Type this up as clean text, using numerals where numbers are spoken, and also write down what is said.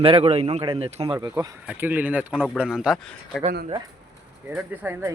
ಬೇರೆ ಕೂಡ ಇನ್ನೊಂದು ಕಡೆಯಿಂದ ಎತ್ಕೊಂಬರ್ಬೇಕು. ಹಕ್ಕಿಗಳು ಇಲ್ಲಿಂದ ಎತ್ಕೊಂಡು ಹೋಗ್ಬಿಡೋಣ ಅಂತ. ಯಾಕಂತಂದರೆ 2 ದಿವಸದಿಂದ.